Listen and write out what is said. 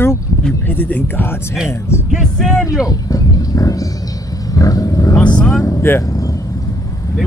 You put it in God's hands. Get Samuel. My son? Yeah. They